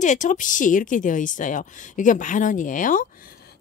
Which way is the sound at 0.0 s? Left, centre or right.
Left.